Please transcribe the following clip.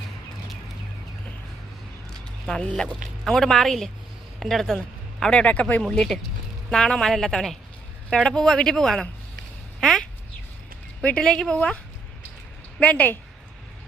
നല്ല കുട്ടി. അങ്ങോട്ട് മാറിയില്ലേ എന്റെ അടുത്തുനിന്ന്? അവിടെ എവിടെയൊക്കെ പോയി മുള്ളിയിട്ട് നാണോ മാനല്ലാത്തവനെ. ഇപ്പം എവിടെ പോവാ? വീട്ടിൽ പോവാണോ? ഏ, വീട്ടിലേക്ക് പോവാ? വേണ്ടേ?